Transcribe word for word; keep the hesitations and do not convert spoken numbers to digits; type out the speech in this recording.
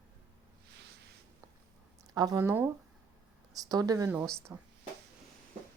А воно сто дев'яносто.